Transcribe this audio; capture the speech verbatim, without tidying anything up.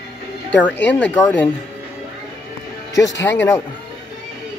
They're in the garden, just hanging out.